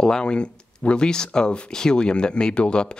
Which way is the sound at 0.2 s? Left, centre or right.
Left.